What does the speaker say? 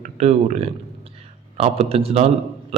விட்டுட்டு ஒரு 45 நாள்.